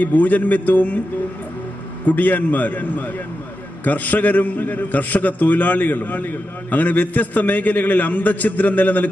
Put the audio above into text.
ഭൂജന്മിത്വവും കുടിയാന്മാരും കർഷകരും കർഷക തൊഴിലാളികളും അങ്ങനെ വ്യത്യസ്ത മേഖലകളിൽ അന്തഛിദ്രം നിലനിൽക്കുന്ന.